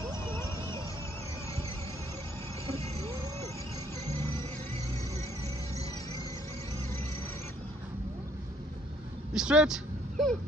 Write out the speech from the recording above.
Stretch.